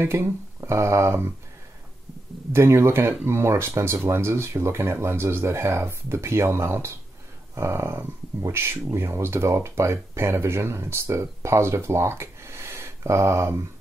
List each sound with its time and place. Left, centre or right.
0.0 s speech: right
2.5 s speech: right